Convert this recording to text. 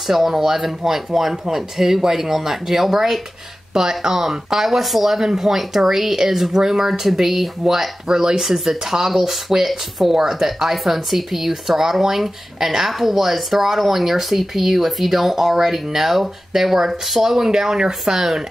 Still on 11.1.2, waiting on that jailbreak. But iOS 11.3 is rumored to be what releases the toggle switch for the iPhone CPU throttling. And Apple was throttling your CPU, if you don't already know. They were slowing down your phone.